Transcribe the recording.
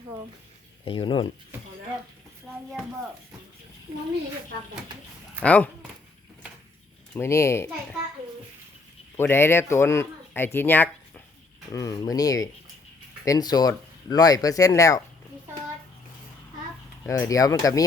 ผม อยู่นู่น เราจะบอก น้องไม่ได้พักแบบ เอามื้อนี้ ได้ก็ ผู้ใดได้ตนไอ้ทินยักษ์มื้อนี้เป็นโสด100%แล้ว โสดครับ เออเดี๋ยวมันก็มี